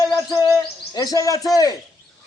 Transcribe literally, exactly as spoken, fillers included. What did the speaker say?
গেছে, এসে গেছে।